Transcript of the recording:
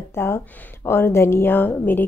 पत्ता और धनिया मेरे।